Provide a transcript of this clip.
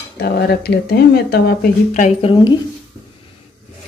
तवा रख लेते हैं, मैं तवा पे ही फ्राई करूँगी।